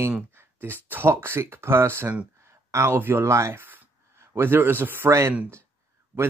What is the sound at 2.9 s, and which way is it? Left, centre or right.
Speech, right.